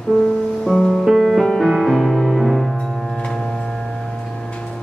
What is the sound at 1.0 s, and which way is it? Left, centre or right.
Music, centre.